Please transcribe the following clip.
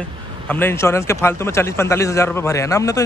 हमने इंश्योरेंस के फालतू में 40-45 हज़ार रुपये भरे हैं ना हमने तो।